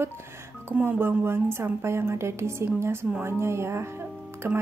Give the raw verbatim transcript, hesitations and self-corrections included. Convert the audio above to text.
Aku mau buang-buangin sampah yang ada di sinknya semuanya ya. Kemarin.